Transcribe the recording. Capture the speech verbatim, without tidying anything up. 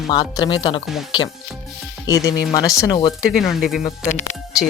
మాత్రమే తనకు ముఖ్యం. ఇది మీ మనస్సును ఒత్తిడి నుండి విముక్తం.